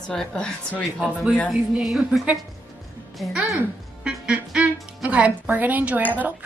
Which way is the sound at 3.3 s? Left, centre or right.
Centre.